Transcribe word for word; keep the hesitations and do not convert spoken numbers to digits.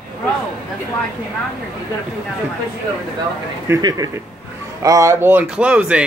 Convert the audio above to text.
Bro, that's why I came out here. You gotta push it over the balcony. All right, well, in closing.